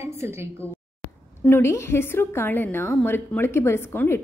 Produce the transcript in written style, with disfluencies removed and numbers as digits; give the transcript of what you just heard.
Thanks ಎಲ್ರಿಗೂ. ನೋಡಿ, ಹೆಸರು ಕಾಳನ್ನು ಮೊಳಕೆ ಬರಿಸ್ಕೊಂಡು.